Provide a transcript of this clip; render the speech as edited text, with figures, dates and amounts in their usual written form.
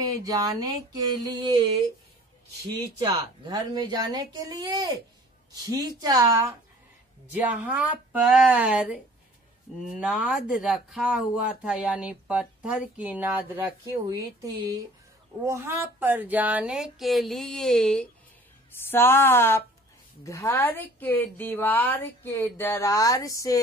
में जाने के लिए खींचा, घर में जाने के लिए खींचा, जहां पर नाद रखा हुआ था, यानी पत्थर की नाद रखी हुई थी, वहां पर जाने के लिए सांप घर के दीवार के दरार से।